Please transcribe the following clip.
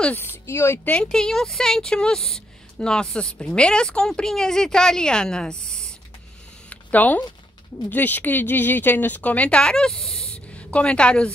E 81 cêntimos. Nossas primeiras comprinhas italianas. Então, digite aí nos comentários. Comentários.